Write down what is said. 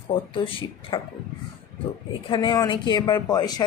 কত শিব ঠাকুর। তো এখানে অনেকে এবার পয়সা।